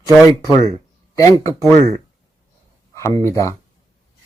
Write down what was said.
Joyful, thankful 합니다.